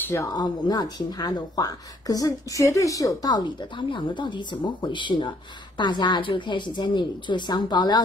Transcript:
啊，我们要听他的话，可是绝对是有道理的。他们两个到底怎么回事呢？大家就开始在那里做香包了。